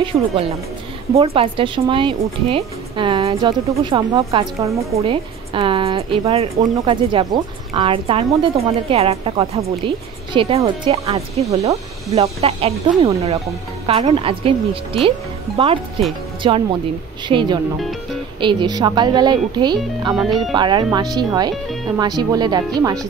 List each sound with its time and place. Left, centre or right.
0.0 s a woman's voice: right
20.2 s speech: centre
20.5 s speech: centre